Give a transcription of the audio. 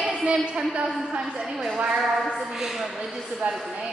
His name 10,000 times anyway. Why are all of a sudden getting religious about his name?